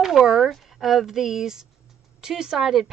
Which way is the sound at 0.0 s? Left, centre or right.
Centre.